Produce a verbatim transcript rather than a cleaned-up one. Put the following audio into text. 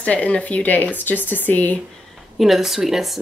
It in a few days just to see, you know, the sweetness.